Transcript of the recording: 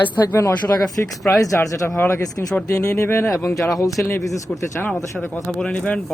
Price থাকবে 900 টাকা fixed price. যার যেটা ভালো লাগে স্ক্রিনশট দিয়ে নিয়ে নেবেন এবং যারা হোলসেল নিয়ে বিজনেস করতে চান আমাদের সাথে কথা বলে নেবেন।